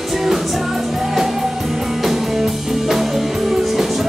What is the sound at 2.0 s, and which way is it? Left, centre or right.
Music, centre.